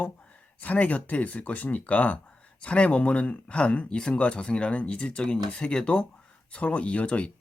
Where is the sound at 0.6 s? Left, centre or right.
Left.